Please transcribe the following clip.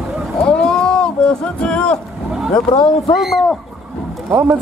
Hallo, wer sind Sie hier? Wir brauchen Filmer. Kommen.